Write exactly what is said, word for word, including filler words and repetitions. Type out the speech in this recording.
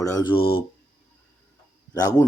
पडळ झोप. रागू.